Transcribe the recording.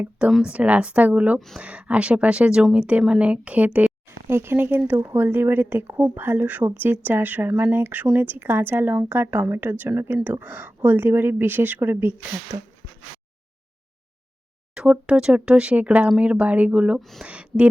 একদম রাস্তাগুলো আশেপাশে জমিতে মানে খেতে। এখানে কিন্তু হলদিবাড়িতে খুব ভালো সবজির চাষ হয়, মানে শুনেছি কাঁচা লঙ্কা টমেটোর জন্য কিন্তু হলদিবাড়ি বিশেষ করে বিখ্যাত। ছোট্ট ছোট্ট সে গ্রামের বাড়িগুলো।